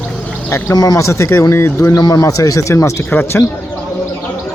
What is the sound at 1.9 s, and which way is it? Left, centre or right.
Speech, left.